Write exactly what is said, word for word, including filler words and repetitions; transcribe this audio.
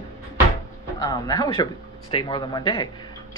Um, I wish I would stay more than one day.